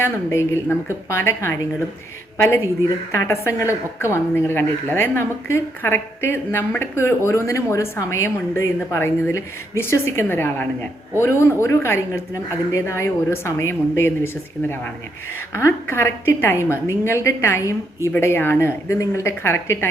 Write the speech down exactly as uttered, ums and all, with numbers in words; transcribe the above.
എന്നുണ്ടെങ്കിൽ നമുക്ക് പല കാര്യങ്ങളും പല രീതിയിലും തടസ്സങ്ങളും ഒക്കെ വന്ന് നിങ്ങൾ കണ്ടിട്ടില്ല. അതായത് നമുക്ക് കറക്റ്റ് നമ്മുടെ ഓരോന്നിനും ഓരോ സമയമുണ്ട് എന്ന് പറയുന്നതിൽ വിശ്വസിക്കുന്ന ഒരാളാണ് ഞാൻ. ഓരോ ഓരോ കാര്യങ്ങൾത്തിനും അതിന്റേതായ ഓരോ സമയമുണ്ട് എന്ന് വിശ്വസിക്കുന്ന ഒരാളാണ് ഞാൻ. ആ കറക്റ്റ് ടൈം, നിങ്ങളുടെ ടൈം ഇവിടെയാണ്, ഇത് നിങ്ങളുടെ കറക്റ്റ് ടൈം.